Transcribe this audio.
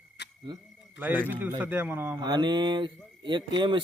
Light बी दिवसात द्या म्हणा आम्हाला. आणि एक एम.